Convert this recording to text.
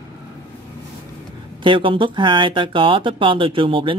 Theo công thức 2 ta có tích phân từ trừ 1 đến.